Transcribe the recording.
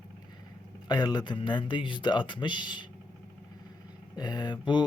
Ayarladığım nemde %60. Bu.